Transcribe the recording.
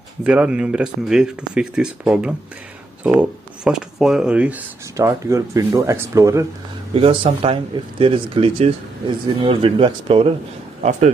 There are numerous ways to fix this problem. So first of all, restart your Windows Explorer, because sometimes if there is glitches is in your Windows Explorer, after